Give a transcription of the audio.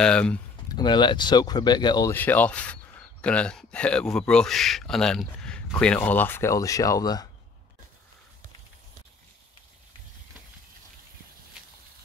I'm going to let it soak for a bit, get all the shit off. I'm going to hit it with a brush and then clean it all off, get all the shit out of there.